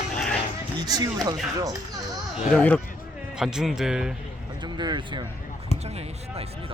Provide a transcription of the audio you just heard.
이치우 선수죠. 이렇게 관중들. 관중들 지금 굉장히 신나 있습니다.